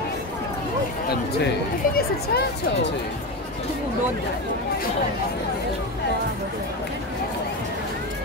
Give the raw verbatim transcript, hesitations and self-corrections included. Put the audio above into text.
And two. I think it's a turtle. Two.